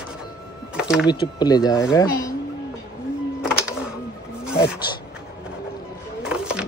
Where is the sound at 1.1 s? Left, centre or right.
Centre.